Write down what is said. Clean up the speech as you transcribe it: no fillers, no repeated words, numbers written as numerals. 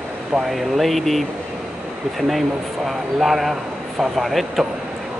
By a lady with the name of Lara Favaretto.